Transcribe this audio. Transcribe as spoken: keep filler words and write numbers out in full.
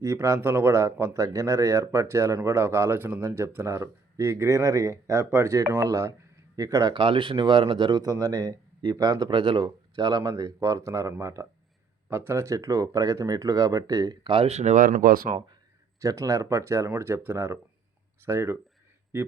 ఈ ప్రాంతంలో కూడా కొంత గ్రీనరీ ఏర్పాటు చేయాలని కూడా ఒక ఆలోచన ఉందని చెప్తున్నారు. ఈ గ్రీనరీ ఏర్పాటు చేయడం వల్ల ఇక్కడ కాలుష్య నివారణ జరుగుతుందని ఈ ప్రాంత ప్రజలు చాలామంది కోరుతున్నారన్నమాట. పచ్చని చెట్లు ప్రగతి మెట్లు కాబట్టి కాలుష్య నివారణ కోసం చెట్లను ఏర్పాటు చేయాలని కూడా చెప్తున్నారు. సైడు ఈ.